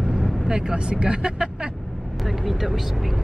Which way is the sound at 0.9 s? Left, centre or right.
Right.